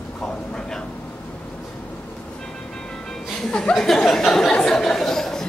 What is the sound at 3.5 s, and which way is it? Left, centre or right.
Speech, centre.